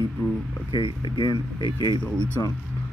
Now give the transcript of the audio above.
Hebrew, okay, again, aka the Holy Tongue.